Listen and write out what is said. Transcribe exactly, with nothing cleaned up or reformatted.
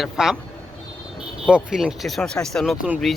Pump, হক filling station, স্বাস্থ্য নতুন bridge.